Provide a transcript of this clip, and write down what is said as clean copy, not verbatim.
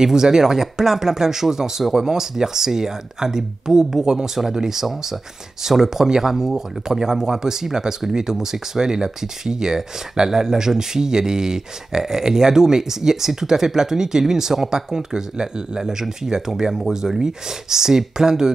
Et vous avez, alors il y a plein, plein, plein de choses dans ce roman, c'est-à-dire c'est un des beaux, beaux romans sur l'adolescence, sur le premier amour impossible, hein, parce que lui est homosexuel et la petite fille, la jeune fille, elle est ado, mais c'est tout à fait platonique et lui ne se rend pas compte que la jeune fille va tomber amoureuse de lui. C'est plein de